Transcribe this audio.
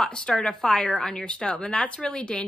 start a fire on your stove, and that's really dangerous.